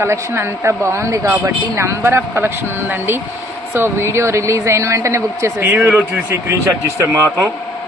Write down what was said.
Collection అంతా బాగుంది కాబట్టి number of collection ఉందండి. So video release అయిన వెంటనే బుక్ చేసేసి టీవీలో చూసి స్క్రీన్ షాట్ చేస్తే మాత్రం.